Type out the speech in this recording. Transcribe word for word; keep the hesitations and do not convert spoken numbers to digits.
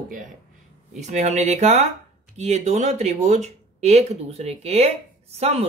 हो गया है। इसमें हमने देखा कि ये दोनों त्रिभुज एक दूसरे के सम।